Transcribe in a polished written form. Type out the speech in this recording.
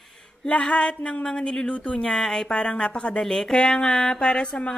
Lahat ng mga niluluto niya ay parang napakadali. Kaya nga para sa mga